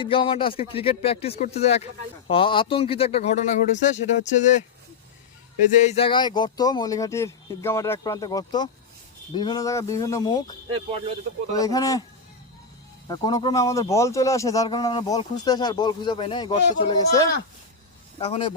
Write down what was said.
ঈদগাহ মাঠে আজকে cricket practice করতে যে এক আতঙ্কিত একটা ঘটনা ঘটেছে, সেটা হচ্ছে যে এই যে এই জায়গায় গর্ত, মলিঘাটির ঈদগাহ মাঠের এক প্রান্তে গর্ত, বিভিন্ন জায়গায় বিভিন্ন মুখ। তো এখানে কোনো ক্রমে আমাদের বল চলে আসে, যার কারণে আমরা বল খুঁজতে আসি আর বল খুঁজে পাই না, এই গর্তে চলে গেছে। এখন এই